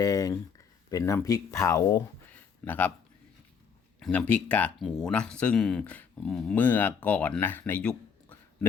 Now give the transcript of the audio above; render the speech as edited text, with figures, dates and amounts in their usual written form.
ง เป็นน้ำพริกเผา นะครับ น้ำพริกกากหมูเนาะซึ่งเมื่อก่อนนะในยุค